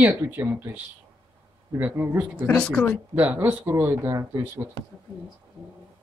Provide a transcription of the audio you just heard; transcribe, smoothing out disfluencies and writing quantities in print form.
Эту тему, то есть, ребят, ну русский-то знаете. Раскрой. Да, раскрой, да, то есть вот.